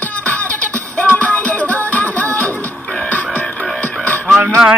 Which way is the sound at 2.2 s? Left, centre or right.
Right.